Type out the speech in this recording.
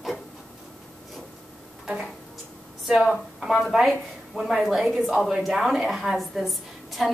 Okay, so I'm on the bike. When my leg is all the way down, it has this 10